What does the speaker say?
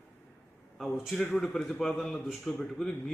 ఆ వచ్చినటువంటి ప్రతిపాదనలను దృష్టిలో పెట్టుకుని.